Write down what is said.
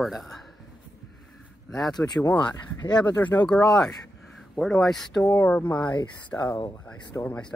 That's what you want. Yeah, but there's no garage. Where do I store my stuff? Oh, I store my stuff.